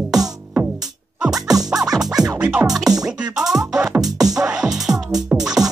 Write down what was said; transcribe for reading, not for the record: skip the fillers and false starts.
(no speech)